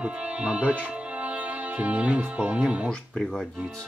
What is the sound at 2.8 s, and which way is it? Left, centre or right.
Speech, centre.